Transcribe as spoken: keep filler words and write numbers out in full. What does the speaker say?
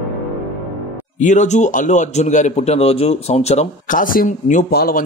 ఈ రోజు అల్లు అర్జున్ గారి పుట్టినరోజు సంవత్సరం. కాసిం న్యూ పాలవంచ.